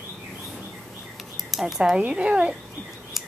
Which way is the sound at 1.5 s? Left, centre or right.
Centre.